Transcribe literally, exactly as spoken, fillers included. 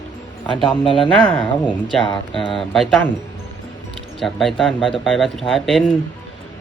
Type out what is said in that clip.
อดัมลาลาน่าครับผมจากอ่าไบตัน จากไบตันใบต่อไปใบสุดท้ายเป็น